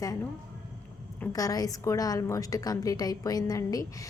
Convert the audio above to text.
ఇంకా రైస్ కూడా almost complete అయిపోయిందండి.